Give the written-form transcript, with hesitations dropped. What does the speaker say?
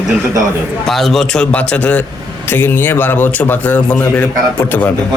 পর্যন্ত দেওয়া যাবে। 5 বছর বাচ্চাদের থেকে নিয়ে 12 বছর বাচ্চাদের পর্যন্ত আপনি এটা পড়তে পারবেন।